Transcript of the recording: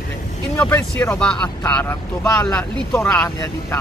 Il mio pensiero va a Taranto, va alla litoranea di